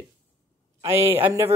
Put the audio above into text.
I'm never